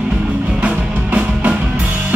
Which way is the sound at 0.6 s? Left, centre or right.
Right.